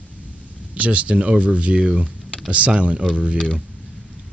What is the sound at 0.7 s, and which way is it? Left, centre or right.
Speech, right.